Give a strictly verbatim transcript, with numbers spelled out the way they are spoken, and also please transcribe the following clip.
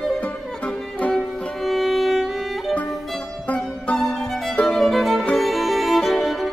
(no speech)